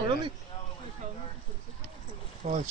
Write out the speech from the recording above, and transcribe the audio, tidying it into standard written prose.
Really? Well,